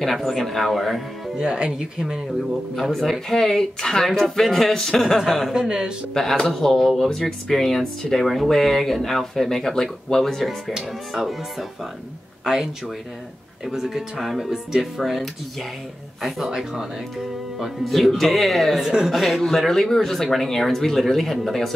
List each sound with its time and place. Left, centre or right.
0.0 s speech: centre
1.4 s speech: centre
2.7 s speech: centre
5.5 s speech: centre
6.2 s speech: centre
13.7 s speech: centre
18.8 s speech: centre
19.4 s speech: centre